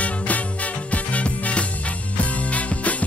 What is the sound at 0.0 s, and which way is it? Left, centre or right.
Music, left.